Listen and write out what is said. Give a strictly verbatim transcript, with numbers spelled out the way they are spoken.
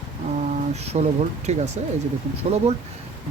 ষোলো ভোল্ট ঠিক আছে। এই যে দেখুন ষোলো ভোল্ট।